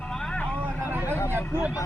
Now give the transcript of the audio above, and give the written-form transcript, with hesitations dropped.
เอานั่นน่ะแล้วเหยียบขึ้น